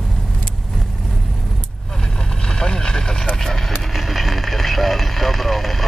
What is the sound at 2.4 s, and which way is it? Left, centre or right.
Vehicle, centre.